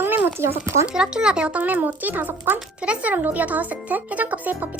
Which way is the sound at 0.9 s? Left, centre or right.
Centre.